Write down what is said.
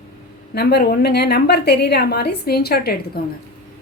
Number 1ங்க. Number தெரிகிற மாதிரி screenshot எடுத்துக்கோங்க.